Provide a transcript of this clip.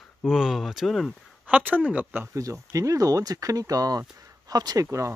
우와, 저는 합쳤는갑다. 그죠? 비닐도 원체 크니까 합체했구나.